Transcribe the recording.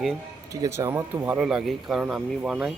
ঠিক আছে, আমার তো ভালো লাগে, কারণ আমি বানাই।